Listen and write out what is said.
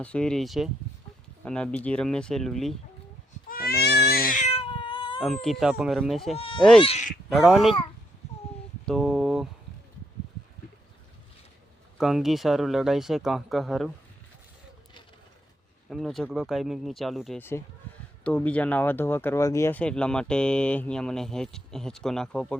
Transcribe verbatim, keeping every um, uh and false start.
સૂઈ રહી છે અને આ બીજી રમે છે લુલી, અને અંકિતા પણ રમે છે. એ લડાવવાની તો કંગી સારું લડાય છે, કાંકા સારું. એમનો ઝઘડો કાયમિકની ચાલુ રહેશે. તો બીજા નાવા ધોવા કરવા ગયા છે, એટલા માટે અહીંયા મને હેચ હેચકો નાખવો પડે.